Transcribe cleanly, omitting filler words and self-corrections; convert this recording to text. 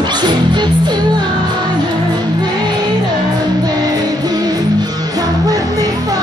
Tickets to Iron Maiden, baby. Come with me.